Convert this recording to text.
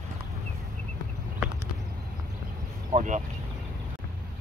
Hard left.